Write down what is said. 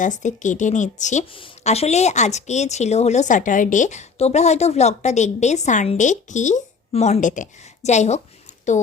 আস্তে কেটে নিচ্ছি। আসলে আজকে ছিল হলো স্যাটারডে, তোমরা হয়তো ভ্লগটা দেখবে সানডে কি মন্ডেতে, যাই হোক। তো।